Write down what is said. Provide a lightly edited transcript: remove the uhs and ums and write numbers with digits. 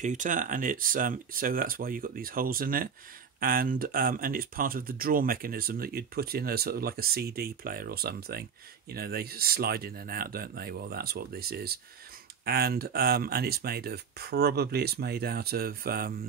And it's so that's why you've got these holes in it, and it's part of the drawer mechanism that you'd put in a sort of like a CD player or something. You know, they slide in and out, don't they? Well, that's what this is, and it's made of, probably it's made out of.